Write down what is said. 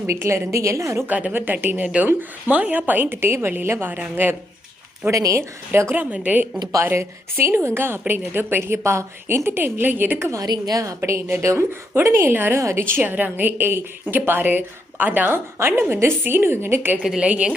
வீட்டுல இருந்து எல்லாரும் கதவை தட்டினதும் மாயா பயந்துட்டே வெளியில வராங்க. உடனே ரகுராம் வந்து, இங்க பாரு சீனுவங்க அப்படின்னது, பெரியப்பா இந்த டைம்ல எதுக்கு வாரீங்க அப்படின்னதும் உடனே எல்லாரும் அதிர்ச்சி ஆகிறாங்க. ஏய் இங்க பாரு, அதான் அண்ணன் வந்து சீனுங்கன்னு கேக்குதுல, எங்க